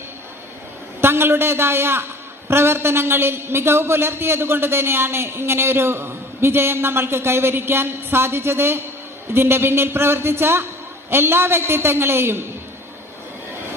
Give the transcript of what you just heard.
തങ്ങളുടേതായ പ്രവർത്തനങ്ങളിൽ മികവ് പുലർത്തിയത് കൊണ്ട് തന്നെയാണ് ഇങ്ങനെയൊരു വിജയം നമ്മൾക്ക് കൈവരിക്കാൻ സാധിച്ചത്. ഇതിന്റെ പിന്നിൽ പ്രവർത്തിച്ച എല്ലാ വ്യക്തിത്വങ്ങളെയും.